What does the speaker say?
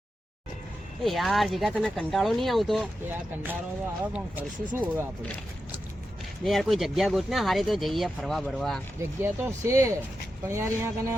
એ યાર જીગા, તને કંટાળો નહીં આવતો? એ આ કંટાળો તો આવે, પણ કરશું શું હવે આપણે? બે યાર, કોઈ જગ્યા ગોત ને હારે તો જઈએ ફરવા બરવા. જગ્યા તો છે, પણ યાર અહીંયા કને.